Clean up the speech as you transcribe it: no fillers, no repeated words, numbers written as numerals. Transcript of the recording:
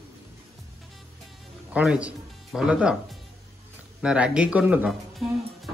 କ'ଣ ହେଇଛି? ଭଲ ତ ନା ରାଗିକି କରୁନୁ ତ?